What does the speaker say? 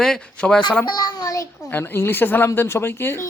সবাই সালাম। আসসালামু আলাইকুম। ইংলিশে সালাম দেন সবাইকে।